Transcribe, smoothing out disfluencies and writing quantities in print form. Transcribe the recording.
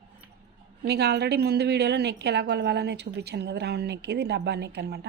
మీకు ఆల్రెడీ ముందు వీడియోలో నెక్ ఎలా కొలవాలనే చూపించాను కదా, రౌండ్ నెక్, ఇది డబ్బా నెక్ అనమాట.